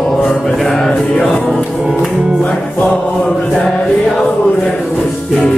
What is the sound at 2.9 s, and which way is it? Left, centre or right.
Music, centre.